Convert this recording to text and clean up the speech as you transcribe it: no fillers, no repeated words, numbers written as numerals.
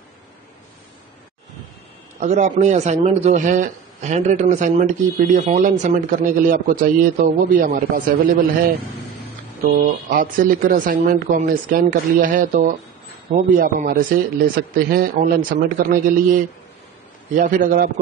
अगर आपने असाइनमेंट जो है hand written assignment की PDF online submit करने के लिए आपको चाहिए तो वो भी हमारे पास अवेलेबल है। तो हाथ से लिखकर असाइनमेंट को हमने स्कैन कर लिया है, तो वो भी आप हमारे से ले सकते हैं ऑनलाइन सबमिट करने के लिए। या फिर अगर आपको